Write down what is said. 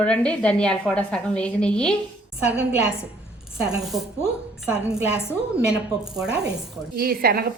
చూడండి, ధనియాలు కూడా సగం వేగినాయి. సగం గ్లాసు శనగపప్పు, సగం గ్లాసు మినపప్పు కూడా వేసుకోండి. ఈ శనగపప్పు.